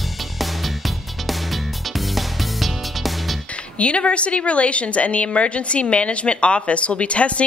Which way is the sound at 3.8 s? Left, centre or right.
Left.